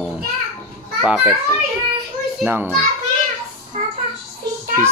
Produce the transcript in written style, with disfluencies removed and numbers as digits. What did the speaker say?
Pocket ng.